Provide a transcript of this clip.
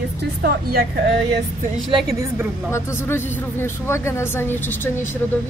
Jest czysto i jak jest źle, kiedy jest brudno. Ma to zwrócić również uwagę na zanieczyszczenie środowiska.